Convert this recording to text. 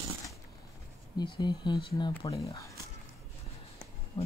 जिसे खींचना पड़ेगा।